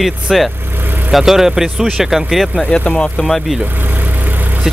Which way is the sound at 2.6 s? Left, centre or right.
Left.